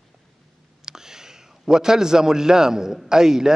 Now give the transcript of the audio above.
وتلزم اللام أي.